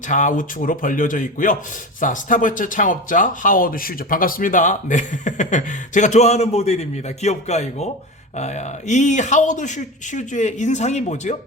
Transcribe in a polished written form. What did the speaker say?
좌우측으로 벌려져 있고요. 자, 스타벅스 창업자 하워드 슐츠 반갑습니다. 네. 제가 좋아하는 모델입니다. 기업가이고. 이 하워드 슈즈의 인상이 뭐죠?